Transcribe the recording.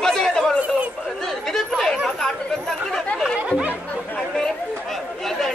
ಗಿಡಪ್ಪಲೆ.